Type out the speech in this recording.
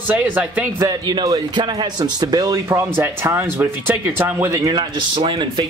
Say is I think that, you know, it kind of has some stability problems at times, but if you take your time with it and you're not just slamming figures